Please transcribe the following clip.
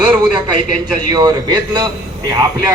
जर उद्या काही त्यांच्या जीवावर बेतलं ते आपल्या.